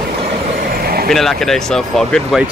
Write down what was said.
Been a lekker day so far. Good way.